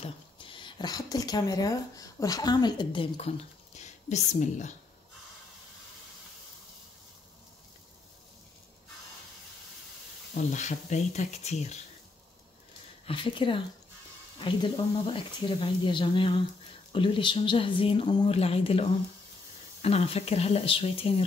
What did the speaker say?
رح أحط الكاميرا ورح اعمل قدامكم. بسم الله. والله حبيتها كتير. على فكرة عيد الأم ما بقى كتير بعيد يا جماعة. قولوا لي شو مجهزين أمور لعيد الأم؟ أنا عم فكر هلأ شوي تاني.